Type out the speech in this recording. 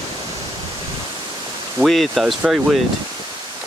Weird though, it's very weird.